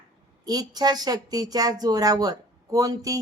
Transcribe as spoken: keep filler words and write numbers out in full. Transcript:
इच्छाशक्तीच्या जोरावर कोणतीही.